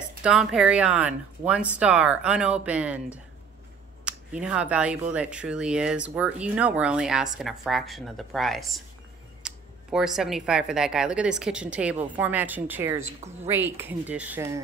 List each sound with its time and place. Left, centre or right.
0.2 s speech: centre
4.0 s speech: centre